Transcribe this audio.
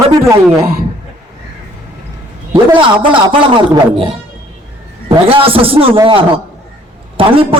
இருக்காங்க. எவ்வளவு அவலமா இருக்கு பாருங்க. பெகாசஸ்னு விவகாரம் தனிப்பட்ட.